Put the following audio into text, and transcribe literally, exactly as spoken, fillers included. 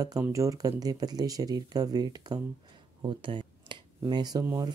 कमजोर कंधे, पतले शरीर का वेट कम होता है। मेसोमॉर्फ।